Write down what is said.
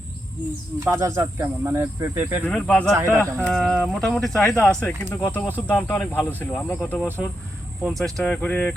বাজারজাত কেমন, মানে পেঁপের পেঁপের বাজারটা চাহিদা কেমন আছে? মোটামুটি চাহিদা আছে, কিন্তু গত বছর দামটা অনেক ভালো ছিল। আমরা গত বছর 50 টাকা করে।